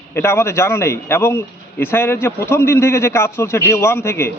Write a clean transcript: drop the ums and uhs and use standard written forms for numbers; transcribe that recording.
এটা আমাদের জানা নেই। এবং এসআইআর যে প্রথম দিন থেকে যে কাজ চলছে, ডে ওয়ান থেকে।